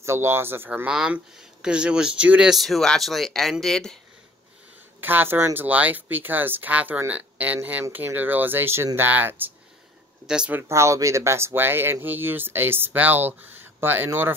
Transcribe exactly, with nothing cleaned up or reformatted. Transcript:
The loss of her mom, because it was Judas who actually ended Catherine's life, because Catherine and him came to the realization that this would probably be the best way, and he used a spell, but in order